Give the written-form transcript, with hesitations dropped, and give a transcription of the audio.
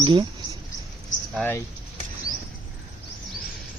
Hi.